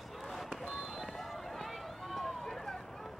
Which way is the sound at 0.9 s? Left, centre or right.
Centre.